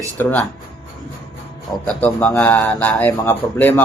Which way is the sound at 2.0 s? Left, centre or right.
Centre.